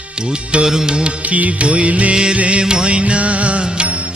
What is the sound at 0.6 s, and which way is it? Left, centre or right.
Music, centre.